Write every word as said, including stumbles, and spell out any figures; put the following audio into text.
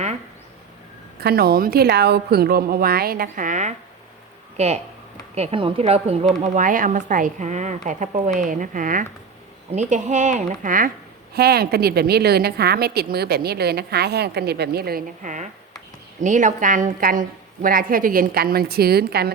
ขนมที่เราผึ่งลมเอาไว้นะคะ แกะแกะขนมที่เราผึ่งลมเอาไว้เอามาใส่ค่ะ ใส่ทัพเปอร์แวร์นะคะ อันนี้จะแห้งนะคะ แห้งสนิทแบบนี้เลยนะคะ ไม่ติดมือแบบนี้เลยนะคะ แห้งสนิทแบบนี้เลยนะคะ นี้เรากันกันเวลาแช่ตู้เย็นกันมันชื้นกัน